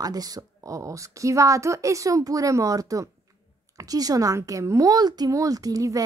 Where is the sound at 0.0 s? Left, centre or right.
Right.